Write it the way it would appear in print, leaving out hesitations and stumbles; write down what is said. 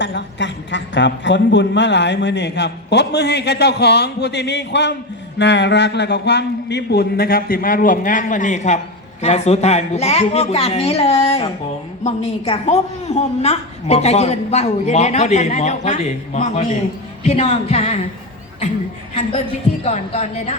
ตลอดกาลค่ะ ครับคนบุญมาหลายมือนี่ครับปรบมือให้กับเจ้าของผู้ที่มีความน่ารักและก็ความมีบุญนะครับ ที่มาร่วมงานวันนี้ครับ และสุดท้าย และ ผู้มีบุญ โอกาสนี้เลย ครับผม หมองนี่กะห่มห่มเนาะ เหมาะ เป็นกะยืนเว้าอยู่ เหมาะ เนาะ พอดี ท่านนายก เหมาะพอดีเหมาะ หมอง พอดี นี่พี่น้องค่ะหันเบิ่งพิธีก่อนก่อนเลยเนาะ